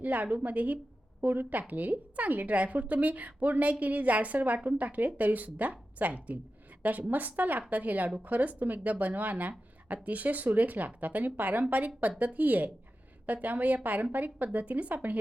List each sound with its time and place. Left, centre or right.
0.0 s a woman's voice: right